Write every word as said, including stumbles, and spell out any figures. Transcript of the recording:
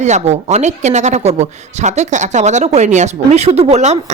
যাব, অনেক কেনাকাটা করব, সাথে কাঁচা বাজারও করে নিয়ে আসবো। আমি শুধু বললাম।